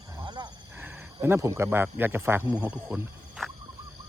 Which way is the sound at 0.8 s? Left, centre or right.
Right.